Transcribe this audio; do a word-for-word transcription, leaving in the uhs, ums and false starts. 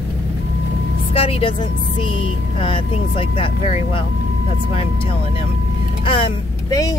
Scotty doesn't see uh, things like that very well. That's why I'm telling him. Um, they